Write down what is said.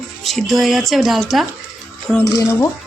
সিদ্ধ হয়ে গেছে ডালটা, ফোড়ন দিয়ে নেবো।